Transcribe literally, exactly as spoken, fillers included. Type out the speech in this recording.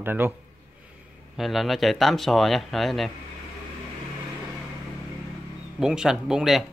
Này luôn. Hay là nó chạy tám sò nha. Đấy anh em. Bốn xanh, bốn đen.